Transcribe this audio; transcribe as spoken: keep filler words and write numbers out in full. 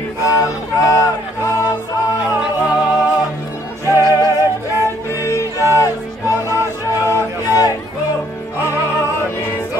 Mamka kázala, že keď prídeš po naše okienko, ani.